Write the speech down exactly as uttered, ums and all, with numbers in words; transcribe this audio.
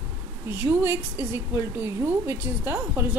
U X is equal to U, which is the horizontal.